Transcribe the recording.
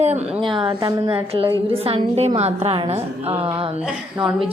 തമിഴ്നാട്ടിൽ ഇവർ സൺഡേ മാത്രമാണ് നോൺ വെജ്.